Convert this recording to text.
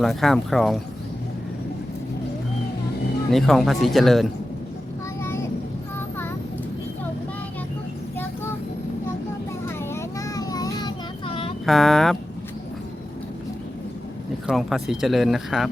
ลังข้ามคลอง นี่คลองภาษีเจริญ พ่อคะไปส่งแม่แล้วก็ไปหายาหน้ายาย่านะคะ ครับ นี่คลองภาษีเจริญนะครับ